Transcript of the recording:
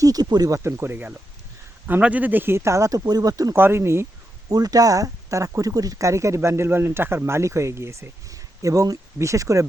কি কি পরিবর্তন করে গেল? আমরা যদি দেখি, তারা তো পরিবর্তন করেনি, উল্টা তারা কোটি কোটি কারি কারি বান্ডেল বান্ডেল টাকার মালিক হয়ে গিয়েছে। এবং বিশেষ করে।